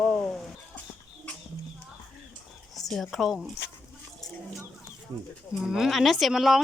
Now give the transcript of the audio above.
เสือโคร่ง อันนั้นเสียงมันร้อง